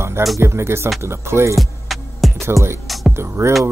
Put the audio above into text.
That'll give niggas something to play until like the real.